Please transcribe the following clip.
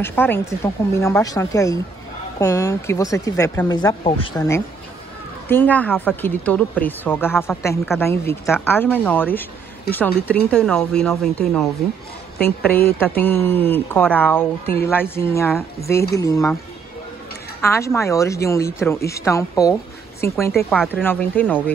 Transparentes, então combinam bastante aí com o que você tiver pra mesa posta, né? Tem garrafa aqui de todo preço, ó, garrafa térmica da Invicta. As menores estão de R$ 39,99. Tem preta, tem coral, tem lilazinha, verde lima. As maiores de 1 litro estão por R$ 54,99.